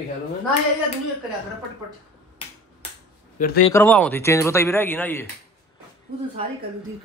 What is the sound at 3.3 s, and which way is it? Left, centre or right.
Speech, left.